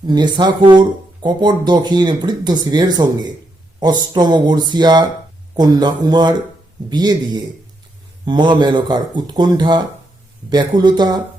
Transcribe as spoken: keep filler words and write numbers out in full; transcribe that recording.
নেশাখোর কপর্দকহীন বৃদ্ধ শিবের সঙ্গে অষ্টম বর্ষিয়া কন্যা উমার বিয়ে দিয়ে মা মেনকার উৎকণ্ঠা, ব্যাকুলতা।